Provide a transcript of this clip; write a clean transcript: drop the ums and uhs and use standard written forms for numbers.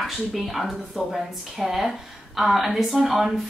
Actually being under the Thorburns' care. And this went on